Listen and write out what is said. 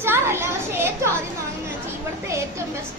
അച്ചാറല്ല, പക്ഷെ ഏറ്റവും ആദ്യം തുടങ്ങുന്ന വെച്ചാൽ ഇവിടുത്തെ ഏറ്റവും ബെസ്റ്റ്.